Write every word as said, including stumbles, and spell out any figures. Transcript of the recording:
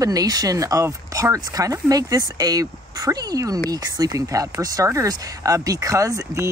Combination of parts kind of make this a pretty unique sleeping pad. For starters, uh, because the